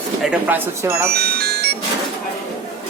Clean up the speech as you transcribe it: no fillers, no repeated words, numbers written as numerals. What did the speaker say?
এটা প্রাইস হচ্ছে ম্যাডাম।